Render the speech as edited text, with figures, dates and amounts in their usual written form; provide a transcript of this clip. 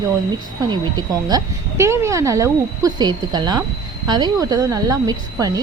Mix பண்ணி விட்டுக்கோங்க. தேவையான அளவு உப்பு சேர்த்துக்கலாம். அதையும் ஒரு தடவை நல்லா மிக்ஸ் பண்ணி.